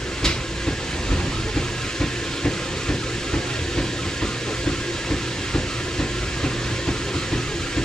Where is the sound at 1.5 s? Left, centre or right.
Centre.